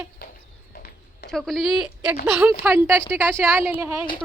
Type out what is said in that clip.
छकुली एकदम फंटास्टिक अशी आलेली आहे.